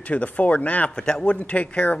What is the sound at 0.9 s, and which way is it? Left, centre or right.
Speech, centre.